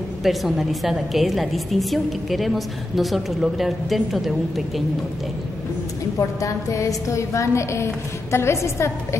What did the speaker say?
Personalizada, que es la distinción que queremos nosotros lograr dentro de un pequeño hotel. Importante esto, Iván. Tal vez esta